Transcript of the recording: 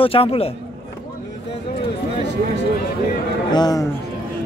Чанд пуле?